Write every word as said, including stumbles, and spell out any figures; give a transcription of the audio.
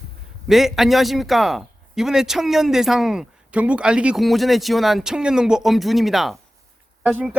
네, 안녕하십니까. 이번에 청년 대상 경북 알리기 공모전에 지원한 청년농부 엄준입니다. 안녕하십니까.